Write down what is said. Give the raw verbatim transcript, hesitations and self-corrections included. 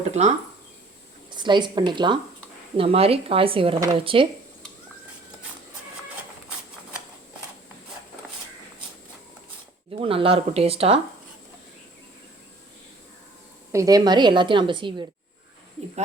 போட்டுக்கலாம், ஸ்லைஸ் பண்ணிக்கலாம். இந்த மாதிரி காய் சீவுறதில் வச்சு இதுவும் நல்லாயிருக்கும் டேஸ்ட்டாக. இப்போ இதே மாதிரி எல்லாத்தையும் நம்ம சீவி எடுத்து இப்போ.